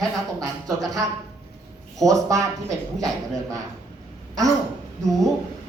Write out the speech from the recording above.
ค่นั้นตรงนั้นจนกระทั่ง host บ้านที่เป็นผู้ใหญ่มาเดินมา อ้าวหนู